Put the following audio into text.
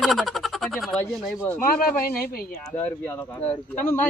પજે મત પજે મત. પજે નહીં મારા ભાઈ નહીં પૈસા. 10 રૂપિયા તો કાકા. 10 રૂપિયા. તમે મારા.